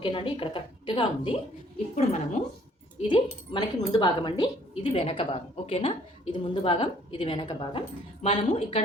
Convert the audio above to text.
ఓకేనండి, ఇక్కడ కరెక్ట్గా ఉంది. ఇప్పుడు మనము ఇది మనకి ముందు భాగం అండి, ఇది వెనక భాగం. ఓకేనా? ఇది ముందు భాగం, ఇది వెనక భాగం. మనము ఇక్కడ